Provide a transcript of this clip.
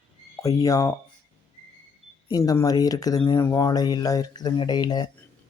கொய்யா இந்த மாதிரி இருக்குதுங்க. வாழை எல்லாம் இருக்குதுங்க இடையில.